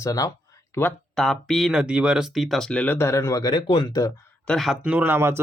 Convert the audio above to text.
नाव किंवा तापी नदीवर स्थित असलेलं धरण वगैरे कोणतं? तर हातनूर नावाचं.